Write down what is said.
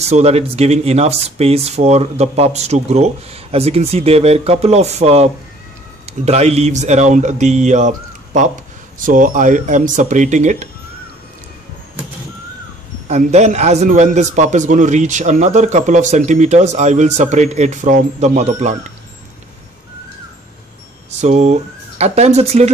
So that it's giving enough space for the pups to grow. As you can see, there were a couple of dry leaves around the pup, so I am separating it. And then as and when this pup is going to reach another couple of centimeters, I will separate it from the mother plant. So at times it's a little